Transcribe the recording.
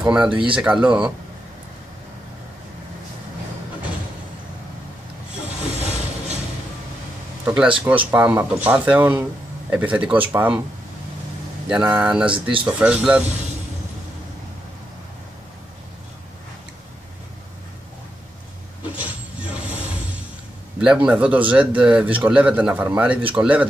Εύχομαι να του βγει σε καλό. Το κλασικό spam από το Pantheon, επιθετικό spam για να αναζητήσει το First Blood. Βλέπουμε εδώ το Zed δυσκολεύεται να φαρμάρει, δυσκολεύεται.